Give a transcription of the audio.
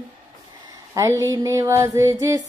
Ali Nawaz جي.